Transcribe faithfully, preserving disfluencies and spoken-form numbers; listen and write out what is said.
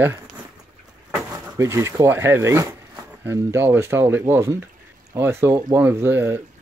Which is quite heavy, and I was told it wasn't. I thought one of the